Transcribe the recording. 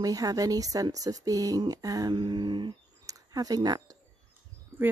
We have any sense of being, having that